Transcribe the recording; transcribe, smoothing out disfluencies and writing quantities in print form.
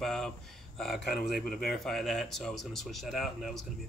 Valve. I kind of was able to verify that, so I was going to switch that out, and that was going to be a